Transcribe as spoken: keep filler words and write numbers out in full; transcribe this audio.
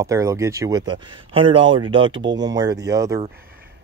There, they'll get you with a hundred dollar deductible one way or the other.